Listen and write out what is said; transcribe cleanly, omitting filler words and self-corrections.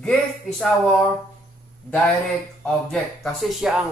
Gift is our direct object kasi siya ang